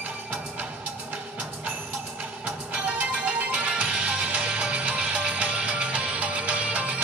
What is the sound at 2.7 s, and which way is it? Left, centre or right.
Music, centre.